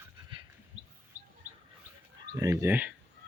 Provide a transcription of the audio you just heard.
এই যে।